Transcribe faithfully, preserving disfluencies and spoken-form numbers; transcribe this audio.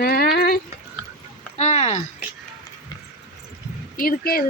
ஆ, இதுக்கே.